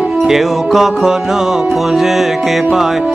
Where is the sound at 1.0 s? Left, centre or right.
Centre.